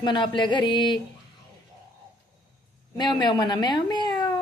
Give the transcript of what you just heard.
म्हणा आपल्या घरी. म्याव म्याव म्हणा, म्याव म्याव.